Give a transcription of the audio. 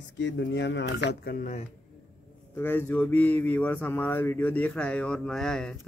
इसकी दुनिया में आज़ाद करना है। तो गाइस जो भी व्यूअर्स हमारा वीडियो देख रहा है और नया है।